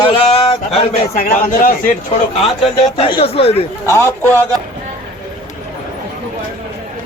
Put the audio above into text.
घर में 15 सेट छोड़ो, कहाँ चल जाता है? कसलं आहे ते? आपको अगर।